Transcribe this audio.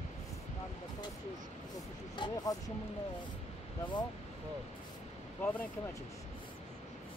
من به خودش خودشون دوا. خب. بابرن کمکش.